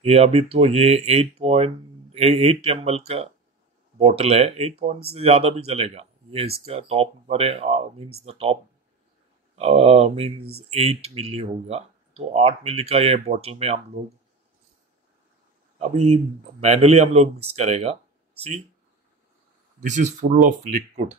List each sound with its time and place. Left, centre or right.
0.0 s speech: right
9.6 s speech: right
15.8 s speech: right
19.8 s speech: right